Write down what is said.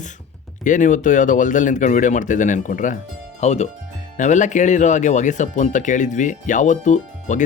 ಏನಿವತ್ತು ಯಾವುದೋ ಹೊಲದಲ್ಲಿ ನಿಂತ್ಕೊಂಡು ವೀಡಿಯೋ ಮಾಡ್ತಾಯಿದ್ದಾನೆ ಅಂದ್ಕೊಂಡ್ರಾ? ಹೌದು, ನಾವೆಲ್ಲ ಕೇಳಿರೋ ಹಾಗೆ ಹೊಗೆ ಸೊಪ್ಪು ಅಂತ ಕೇಳಿದ್ವಿ. ಯಾವತ್ತೂ ಹೊಗೆ.